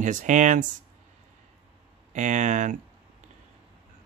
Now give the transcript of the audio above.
His hands, and